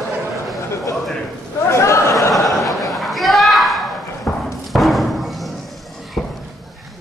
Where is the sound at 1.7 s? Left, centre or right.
Left.